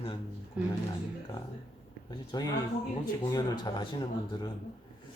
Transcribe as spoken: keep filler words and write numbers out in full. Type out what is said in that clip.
공연이 아닐까. 사실 저희 우금치 공연을 잘 아시는 분들은.